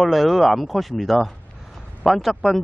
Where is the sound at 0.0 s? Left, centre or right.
Centre.